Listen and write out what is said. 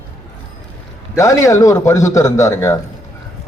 டேனியல்னு ஒரு பரிசுத்தர் இருந்தாருங்க.